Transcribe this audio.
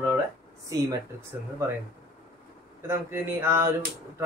നമ്മുടെ C matrix എന്ന് പറയുന്നത്. ഇപ്പം നമുക്ക് ഇനി ആ ഒരു